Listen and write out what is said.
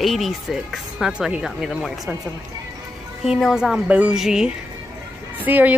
86. That's why he got me the more expensive one. He knows I'm bougie. See, are you